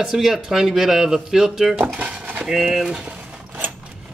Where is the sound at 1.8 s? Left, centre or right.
Right.